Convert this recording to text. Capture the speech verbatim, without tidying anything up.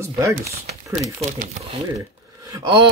This bag is pretty fucking clear. Oh!